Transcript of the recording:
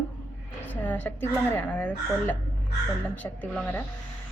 ശക്തികുളങ്ങരയാണ്, അതായത് കൊല്ലം ശക്തികുളങ്ങര.